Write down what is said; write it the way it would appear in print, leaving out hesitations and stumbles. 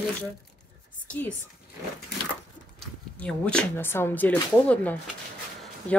Уже скис. Не очень на самом деле холодно. Я